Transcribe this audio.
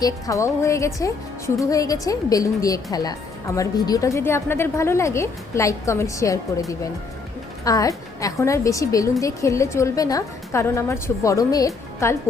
Cake খাওয়াও হয়ে গেছে, শুরু হয়ে গেছে বেলুন দিয়ে খেলা। আমার ভিডিওটা যদি আপনাদের ভালো লাগে like comment share করে দিবেন। আর এখন আর বেশি বেলুন দিয়ে খেললে চলবে না, কারণ আমার বড় মেয়ের কাল।